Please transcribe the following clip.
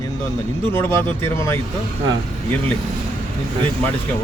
ನಿಂದು ನೋಡಬಾರ್ದು ತೀರ್ಮಾನ ಆಗಿತ್ತು. ಇರಲಿ, ನಿಂದು ಕ್ಲೀನ್ ಮಾಡಿಸ್ಕೊ.